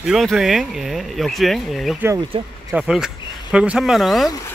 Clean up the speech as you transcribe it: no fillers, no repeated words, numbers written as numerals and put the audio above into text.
일방통행, 예, 역주행, 예, 역주행하고 있죠. 자, 벌금 3만원.